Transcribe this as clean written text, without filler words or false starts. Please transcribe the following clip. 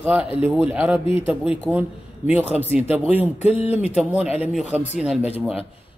اللي هو العربي تبغي يكون 150، تبغيهم كلهم يتمون على 150 هالمجموعة.